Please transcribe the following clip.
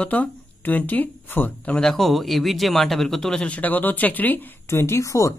কত? 24। তার মানে দেখো, এবির যে মানটা বের করতে বলেছিল সেটা কত হচ্ছে অ্যাকচুয়ালি? 24।